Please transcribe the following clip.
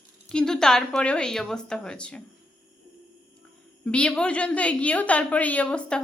কিন্তু তারপরেও এই অবস্থা হয়েছে। বিয়ে পর্যন্ত এগিয়েও তারপরে এই অবস্থা।